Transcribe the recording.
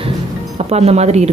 அப்போ அந்த மாதிரி இருக்கும்.